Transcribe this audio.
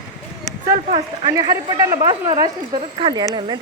चल फास्ट. आणि हरिपाठाला बसणार असेल तरच खाली आणणार नाही.